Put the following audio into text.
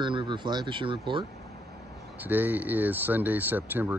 Kern River Fly Fishing Report. Today is Sunday, September